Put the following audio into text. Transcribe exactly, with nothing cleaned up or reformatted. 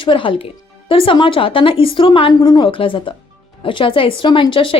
हालगे, तर समाजात त्यांना इस्रो मॅन म्हणून ओळखलं जातं. अशाच इस्रो मॅनच्या.